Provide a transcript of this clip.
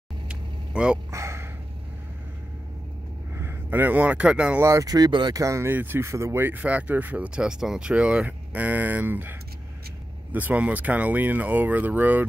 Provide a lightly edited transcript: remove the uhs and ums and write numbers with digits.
Well, I didn't want to cut down a live tree, but I kind of needed to for the weight factor for the test on the trailer. And this one was kind of leaning over the road.